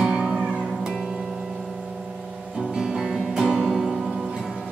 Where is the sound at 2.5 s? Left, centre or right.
Centre.